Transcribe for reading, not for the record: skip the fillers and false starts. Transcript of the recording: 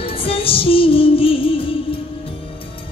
在心底。